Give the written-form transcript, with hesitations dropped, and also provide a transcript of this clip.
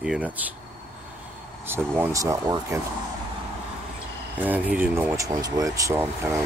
Units. Said one's not working, and he didn't know which one's which, so I'm kind of